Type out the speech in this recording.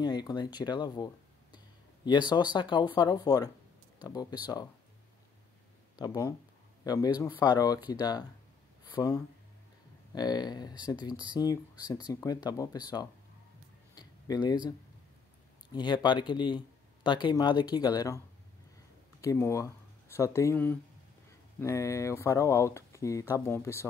Aí quando a gente tira ela voa. E é só sacar o farol fora, tá bom, pessoal? Tá bom? É o mesmo farol aqui da Fan, 125, 150, tá bom, pessoal? Beleza? E repare que ele tá queimado aqui, galera, ó. Queimou, ó. Só tem um, né, o farol alto, que tá bom, pessoal.